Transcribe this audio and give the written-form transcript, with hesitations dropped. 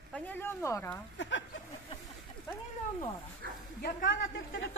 Пані Леонора, яка на тих територіях.